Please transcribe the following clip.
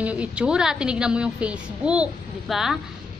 Yung itsura, tinignan mo yung Facebook, di ba?